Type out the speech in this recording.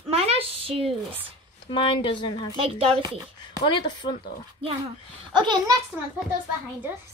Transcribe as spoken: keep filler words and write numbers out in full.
Mine has shoes. Mine doesn't have Like shoes. Dorothy. Only at the front though. Yeah, I know. Okay, next one. Put those behind us.